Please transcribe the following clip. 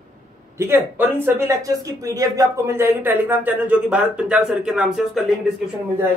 ठीक है। और इन सभी लेक्चर्स की पीडीएफ भी आपको मिल जाएगी टेलीग्राम चैनल जो कि भारत पंचाल सर के नाम से, उसका लिंक डिस्क्रिप्शन मिल जाएगा।